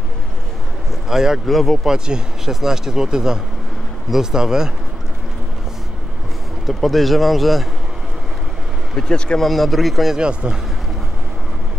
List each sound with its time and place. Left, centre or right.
1.0 s speech: centre
1.5 s speech: centre
1.9 s speech: centre
6.6 s speech: centre
8.9 s speech: centre
9.4 s speech: centre
10.1 s speech: centre